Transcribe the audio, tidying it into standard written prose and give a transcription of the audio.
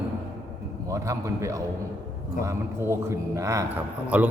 หมอถ้ำเพิ่นไปเอามามันโผล่ขึ้นนะ ครับเอาลง